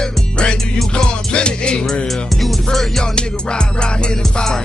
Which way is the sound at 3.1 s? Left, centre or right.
Left.